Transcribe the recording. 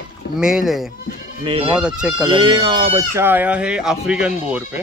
Mail है, mail है। बहुत अच्छे कलर ये में। बच्चा आया है अफ्रीकन बोर पे।